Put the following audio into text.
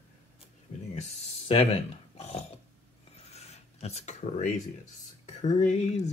7. Oh, that's crazy. It's crazy.